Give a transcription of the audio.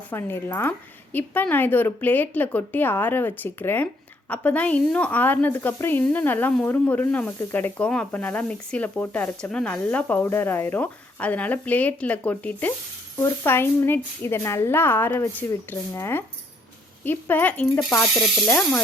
பண்ணிடலாம். இப்போ நான் இதை ஒரு பிளேட்டில் கொட்டி ஆற வச்சுக்கிறேன். அப்போ தான் இன்னும் ஆறுனதுக்கப்புறம் இன்னும் நல்லா மொறு மொறுன்னு நமக்கு கிடைக்கும். அப்போ நல்லா மிக்சியில் போட்டு அரைச்சோம்னா நல்லா பவுடர் ஆயிரும். அதனால் பிளேட்டில் கொட்டிட்டு ஒரு 5 மினிட்ஸ் இதை நல்லா ஆற வச்சு விட்டுருங்க. இப்போ இந்த பாத்திரத்தில்